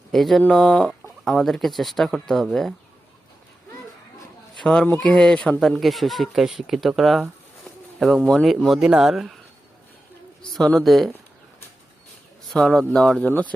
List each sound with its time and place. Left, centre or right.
0.1 s speech: centre
4.5 s speech: centre
5.5 s speech: centre
8.3 s speech: centre
10.8 s speech: centre
12.5 s speech: centre
13.2 s speech: left